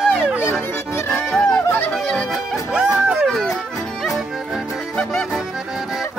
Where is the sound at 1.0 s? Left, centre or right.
Left.